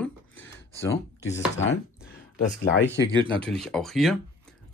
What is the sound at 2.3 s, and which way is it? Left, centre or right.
Speech, left.